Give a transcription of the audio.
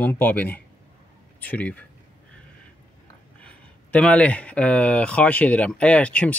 Bunun babini çürüyüb. Deməli, xahiş edirəm, əgər kimsə